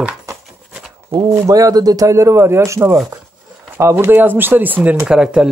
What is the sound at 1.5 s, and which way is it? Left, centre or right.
Speech, right.